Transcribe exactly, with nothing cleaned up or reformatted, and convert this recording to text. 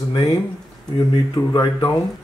Name you need to write down.